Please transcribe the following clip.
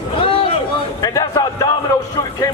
And that's how Domino Sugar came.